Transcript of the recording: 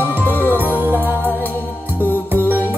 Tương lai thư gửi.